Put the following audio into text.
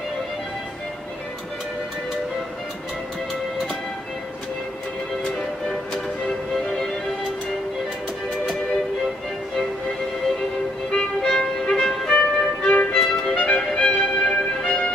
(no speech)